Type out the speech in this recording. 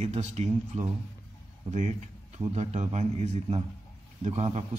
If the steam flow rate through the turbine is इतना, देखो यहाँ पे आपको।